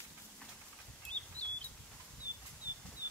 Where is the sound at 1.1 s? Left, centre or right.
Left.